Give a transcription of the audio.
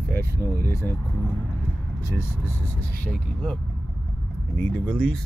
Professional, it isn't cool. It's a shaky look. You need to release.